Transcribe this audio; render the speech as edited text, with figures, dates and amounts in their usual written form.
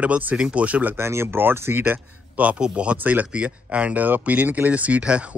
Seating posture लगता है, ये ब्रॉड सीट है तो आपको बहुत सही लगती है। एंड पिलियन के लिए जो सीट है।